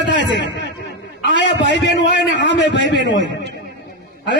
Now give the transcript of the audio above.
છે. આયા ભાઈ બહેન હોય ને આમે ભાઈ બહેન હોય. હવે.